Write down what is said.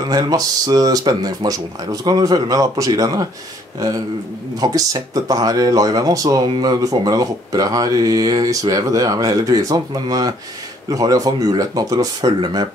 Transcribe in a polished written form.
En hel masse spennende informasjon her. Og så kan du følge med da på skirennet. Har ikke sett dette her live ennå, så om du får med deg noen hoppere her i svevet, det er vel heller tvilsomt. Men du har iallfall muligheten til å følge med.